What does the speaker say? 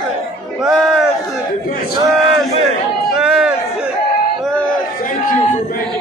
The best. Thank you for making.